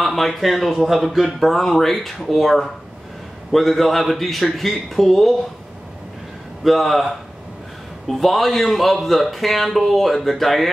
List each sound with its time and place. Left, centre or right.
0.0 s speech: centre
6.6 s speech: centre